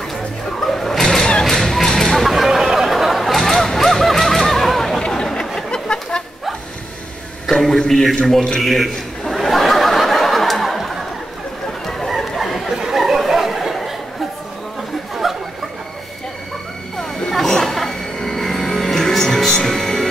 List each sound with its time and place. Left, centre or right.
0.6 s vehicle: centre
3.6 s music: centre
5.0 s chatter: centre
5.7 s a sound: left
7.9 s a man's voice: centre
8.5 s chuckle: centre
12.4 s chatter: centre
15.2 s a sound: centre
17.3 s music: centre